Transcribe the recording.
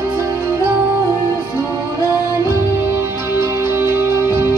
う空に。